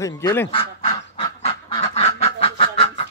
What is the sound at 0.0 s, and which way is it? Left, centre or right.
Speech, centre.